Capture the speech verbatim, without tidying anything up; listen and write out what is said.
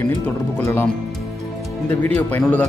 எண்ணில் தொடர்பு கொள்ளலாம். இந்த வீடியோ பயனுள்ளதாக.